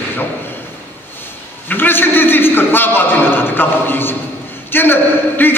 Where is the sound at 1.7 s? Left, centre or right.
Left.